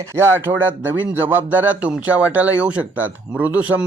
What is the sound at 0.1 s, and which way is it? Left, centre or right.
Speech, right.